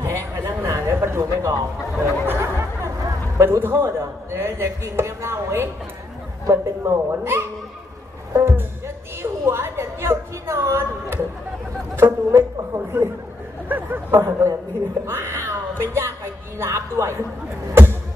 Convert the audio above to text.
แทะกันตั้งนานแล้วประตูไม่กอง ปลาทูทอดเหรอ เดี๋ยวจะกินแก้มเหล้าเว้ย มันเป็นหมอน เออ เดี๋ยวตีหัวเดี๋ยวเยี่ยวที่นอน ประตูไม่กอง ปากแหลมดี ว้าวเป็นญาติกับยีราฟด้วย